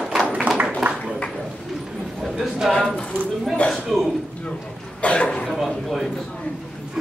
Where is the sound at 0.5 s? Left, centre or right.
Right.